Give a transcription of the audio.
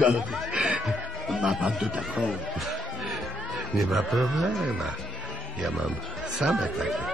Ma pan tu taką? Nie ma problema. Ja mam same takie.